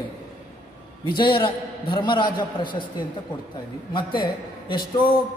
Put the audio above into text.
ವಿಜಯರ ಧರ್ಮರಾಜ ಪ್ರಶಸ್ತಿ ಅಂತ ಕೊಡ್ತಾ ಇದ್ದೀವಿ. ಮತ್ತು ಎಷ್ಟೋ